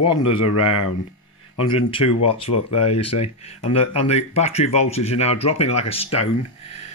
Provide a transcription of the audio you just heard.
Wanders around. 102 watts, look there, you see. And the battery voltage is now dropping like a stone.